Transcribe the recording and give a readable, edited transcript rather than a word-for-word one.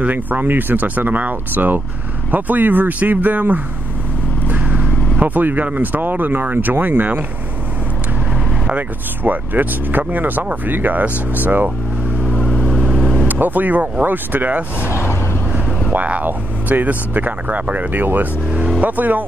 Anything from you since I sent them out, so hopefully you've received them. Hopefully you've got them installed and are enjoying them. I think it's coming into summer for you guys, so hopefully you won't roast to death. Wow. See, this is the kind of crap I got to deal with. Hopefully you don't